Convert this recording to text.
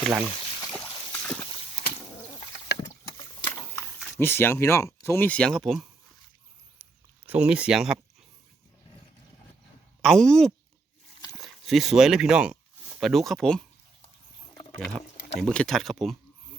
ลัน มีเสียงพี่น้องทรงมีเสียงครับผม ทรงมีเสียงครับ เอา สวยๆเลยพี่น้องปลาดุกครับผม เดี๋ยวครับให้เบิ่งชัดๆครับผม